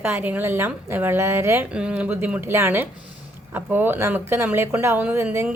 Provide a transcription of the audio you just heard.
കാര്യങ്ങളെല്ലാം വളരെ ബുദ്ധിമുട്ടിലാണ്. അപ്പോൾ നമുക്ക് നമ്മളെ കൊണ്ടാവുന്നത് എന്തെങ്കിലും.